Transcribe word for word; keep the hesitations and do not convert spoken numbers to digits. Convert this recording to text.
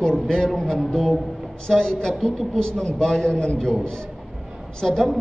Korderong handog sa ikatutubos ng bayan ng Diyos. Sa